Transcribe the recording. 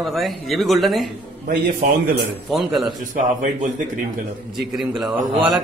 बताएं, ये भी गोल्डन है? भाई ये फाउन कलर है। फाउन कलर, जिसको हाफ वाइट बोलते हैं, क्रीम कलर। जी, क्रीम कलर। और वो वाला?